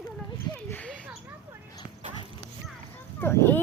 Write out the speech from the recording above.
তো।